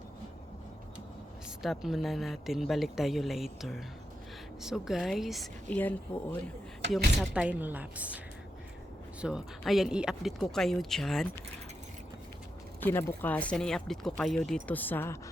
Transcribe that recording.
Stop muna natin. Balik tayo later. So guys, ayan po oh, yung sa time lapse. So, ayan, i-update ko kayo dyan. Kinabukasan, i-update ko kayo dito sa